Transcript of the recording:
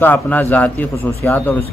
अपना ज़ाती खुसूसियात और।